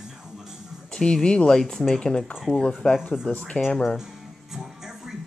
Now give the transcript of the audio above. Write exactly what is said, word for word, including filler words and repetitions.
T V lights making a cool effect with this camera.